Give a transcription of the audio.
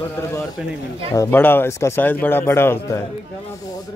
दरबार पे नहीं मिलता। हाँ, बड़ा इसका साइज बड़ा बड़ा होता है।